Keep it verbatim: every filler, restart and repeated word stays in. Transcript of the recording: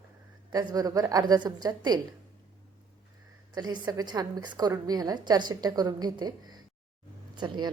त्याचबरोबर अर्धा चमचा तेल. तर हे सगळं छान मिक्स करून मी ह्याला चार शिट्ट्या करून घेते. चला, याला.